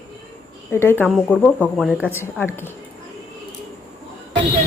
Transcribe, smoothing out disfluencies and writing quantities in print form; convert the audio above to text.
এটাই কাম্য করব ভগবানের কাছে আর কি।